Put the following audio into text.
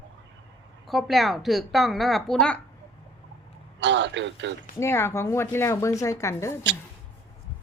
ครบแล้ว ถูกต้องแล้วค่ะปู่เนาะ ถืก ถืก เนี่ยค่ะ ของงวดที่แล้วเบิ่งใส่กันเด้อจ้ะ